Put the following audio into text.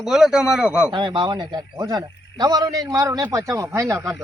બોલો તમારો ભાવ. તમે 52,000 કહો છો ને, તમારું નહીં મારું નહીં, 50માં ફાઇનલ કરી દો.